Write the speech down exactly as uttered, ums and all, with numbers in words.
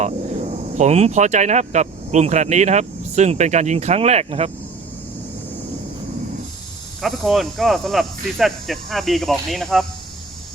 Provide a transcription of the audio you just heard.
ผมพอใจนะครับกับกลุ่มขนาดนี้นะครับ ซึ่งเป็นการยิงครั้งแรกนะครับ ครับทุกคนก็สำหรับ ซี แซด เจ็ดสิบห้า บี กระบอกนี้นะครับ